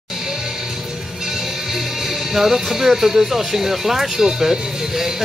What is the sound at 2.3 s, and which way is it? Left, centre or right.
Speech, centre.